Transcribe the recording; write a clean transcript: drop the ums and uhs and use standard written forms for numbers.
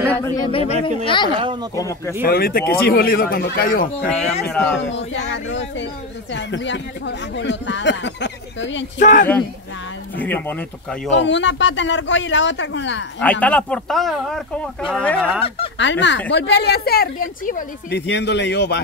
Como que pero viste que sí, bolido cuando cayó. Se agarró, o sea, muy ajolotada. Fue bien chido. Sí, bien bonito cayó. Con una pata en la argolla y la otra con la... Ahí está la portada, a ver cómo acaba. Alma, volvele a hacer, bien chivo, le hiciste. Diciéndole yo, va.